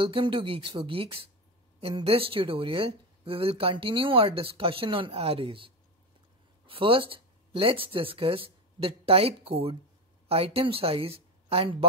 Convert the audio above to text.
Welcome to GeeksforGeeks. In this tutorial, we will continue our discussion on arrays. First, let's discuss the type code, item size, and